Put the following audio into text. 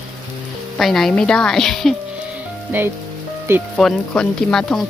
ไปไหนไม่ได้ ได้ติดฝนคนที่มาท่อง